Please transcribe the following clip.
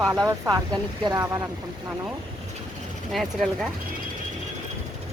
Followers ఆర్గానిక్గా రావాలనుకుంటున్నాను, న్యాచురల్గా.